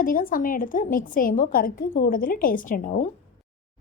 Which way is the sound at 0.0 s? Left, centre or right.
Left.